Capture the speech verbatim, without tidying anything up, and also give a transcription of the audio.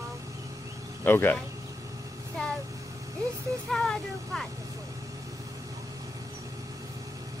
Okay. So, this is how I do practice.